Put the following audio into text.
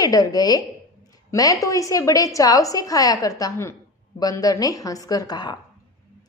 डर गए? मैं तो इसे बड़े चाव से खाया करता हूँ, बंदर ने हंसकर कहा।